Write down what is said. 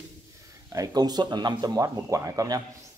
Đấy, công suất là 500W một quả các bác nhá.